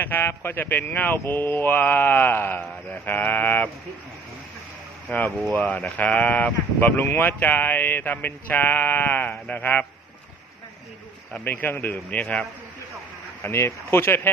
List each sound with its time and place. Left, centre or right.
0.0 s speech: left
5.0 s speech: left
11.3 s speech: left
13.4 s speech: left